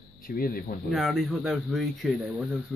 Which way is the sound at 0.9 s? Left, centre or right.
Centre.